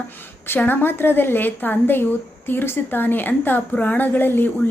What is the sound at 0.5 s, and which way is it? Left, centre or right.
A woman's voice, left.